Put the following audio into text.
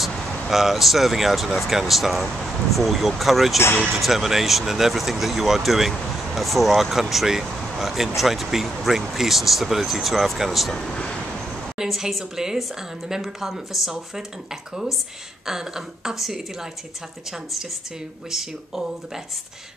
Serving out in Afghanistan, for your courage and your determination and everything that you are doing for our country in trying to bring peace and stability to Afghanistan. My name is Hazel Blears. I'm the Member of Parliament for Salford and Eccles, and I'm absolutely delighted to have the chance just to wish you all the best.